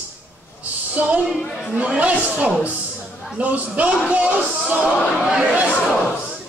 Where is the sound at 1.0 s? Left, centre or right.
Right.